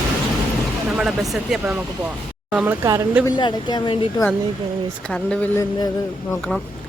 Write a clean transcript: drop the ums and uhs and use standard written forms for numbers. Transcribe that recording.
നമ്മുടെ ബസ് എത്തി. അപ്പോൾ നമുക്ക് പോവാം. നമ്മൾ കറണ്ട് ബില്ല് അടയ്ക്കാൻ വേണ്ടിയിട്ട് വന്നിരിക്കുകയാണ്. കറണ്ട് ബില്ലിന്റെ ഇത് നോക്കണം.